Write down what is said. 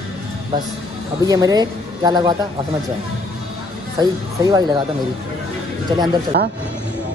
बस अभी ये मेरे क्या लगा था आप समझ जाए, सही सही वाली लगा था मेरी। चलिए अंदर चला।